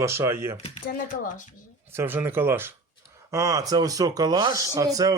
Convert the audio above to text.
Калаша є. Це не калаш вже. Це вже не калаш. А, це ось о калаш, а це.